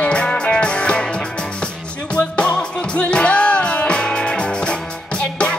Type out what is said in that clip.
She was born for good love, and that's